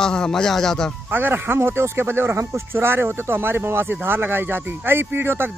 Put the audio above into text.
मजा आ जाता। अगर हम होते उसके बदले और हम कुछ चुरा रहे होते तो हमारी मवासी धार लगाई जाती, कई पीढ़ियों तक।